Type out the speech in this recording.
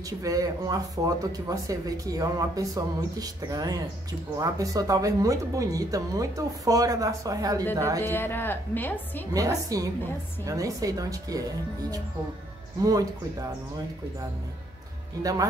Tiver uma foto que você vê que é uma pessoa muito estranha, tipo, uma pessoa talvez muito bonita, muito fora da sua realidade. O DDD era 65, 65. 65. Eu nem sei de onde que é. E, tipo, muito cuidado, muito cuidado mesmo. Ainda mais.